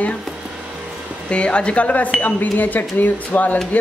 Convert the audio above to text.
ते अजकल वैसे अंबी दियां चटनी सोआद लगदी ऐ।